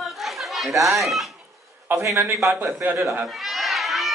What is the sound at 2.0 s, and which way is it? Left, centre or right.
Speech, right.